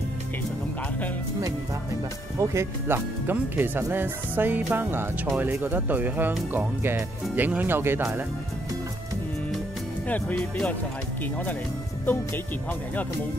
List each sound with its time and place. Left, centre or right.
2.3 s speech: right
10.0 s speech: centre